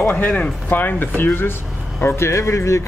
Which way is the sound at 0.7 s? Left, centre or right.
Left.